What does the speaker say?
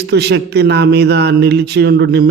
శక్తి నా మీద నిలిచియుండు.